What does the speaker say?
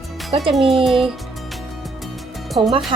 ก็จะมี ผงมะข